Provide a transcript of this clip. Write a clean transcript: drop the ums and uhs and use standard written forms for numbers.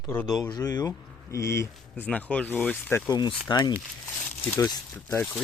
Продовжую і знаходжу ось в такому стані. Під ось так.